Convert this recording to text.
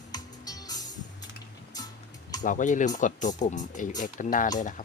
เราก็อย่าลืมกดตัวปุ่ม AUX ด้านหน้าด้วยนะครับ